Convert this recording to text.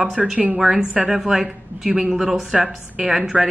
Searching where instead of like doing little steps and dreading